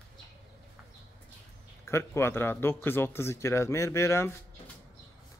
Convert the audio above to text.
40 kvadrat, 932 razmer beram.